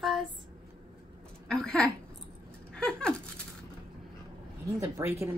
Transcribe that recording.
Fuzz? Okay. You need to break it in.